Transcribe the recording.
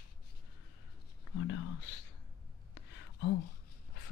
What else? Oh,